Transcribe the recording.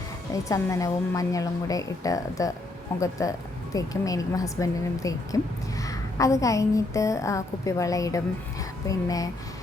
ഈ ചന്ദനവും മഞ്ഞളും കൂടെ ഇട്ട് അത് മുഖത്ത് തേക്കും, എനിക്കും ഹസ്ബൻഡിനും തേക്കും. അത് കഴിഞ്ഞിട്ട് കുപ്പിവളയിടും. പിന്നെ.